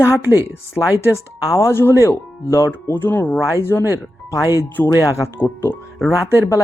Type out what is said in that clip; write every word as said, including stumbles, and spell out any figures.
হাঁটলে স্লাইটেস্ট আওয়াজ হলেও লর্ড ওজোনো রাইজনের পায়ে জোরে আঘাত করত। রাতের বেলা।